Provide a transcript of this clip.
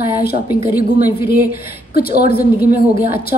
खाया, शॉपिंग करी, घूमे फिरे, कुछ और ज़िंदगी में हो गया, अच्छा।